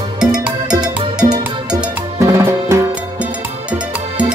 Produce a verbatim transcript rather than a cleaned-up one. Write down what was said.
(no speech)